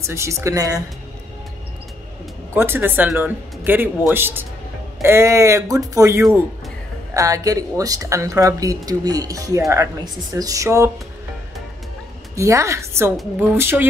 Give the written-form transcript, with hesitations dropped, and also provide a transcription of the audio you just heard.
So she's gonna go to the salon, get it washed. Good for you. Get it washed and probably do it here at my sister's shop. Yeah, so we'll show you.